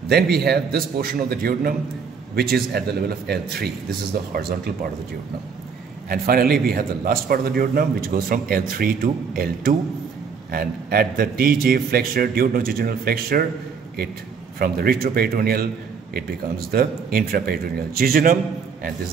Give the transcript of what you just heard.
Then we have this portion of the duodenum, which is at the level of L3. This is the horizontal part of the duodenum. And finally, we have the last part of the duodenum, which goes from L3 to L2. And at the DJ flexure, duodenojejunal flexure, it from the retroperitoneal, it becomes the intraperitoneal jejunum. And this